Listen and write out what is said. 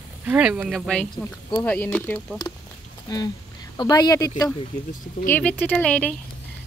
Alright, mga bay. Makakuha yun ni siya po. O, bayad ito. Okay, here, give this to the lady. Give it to the lady.